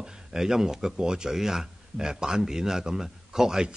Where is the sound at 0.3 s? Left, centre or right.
Centre.